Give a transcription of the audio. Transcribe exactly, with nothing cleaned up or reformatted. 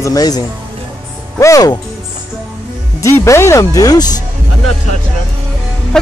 Amazing. Whoa! Debate him, douche! I'm not touching him.